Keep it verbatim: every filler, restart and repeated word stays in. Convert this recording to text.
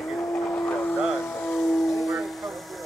Get, you know, done. But we're.